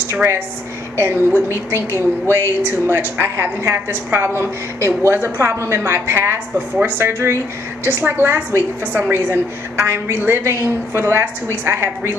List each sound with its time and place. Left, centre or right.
0.1 s a woman's voice: right